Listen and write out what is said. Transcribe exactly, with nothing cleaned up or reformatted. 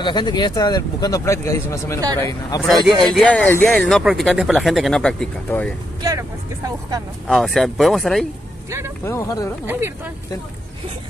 La gente que ya está buscando práctica, dice más o menos Claro. por ahí, ¿no? O sea, el día, el día, el día del no practicante es para la gente que no practica todavía. Claro, pues que está buscando. Ah, o sea, ¿podemos estar ahí? Claro. ¿Podemos bajar de verdad? Es virtual.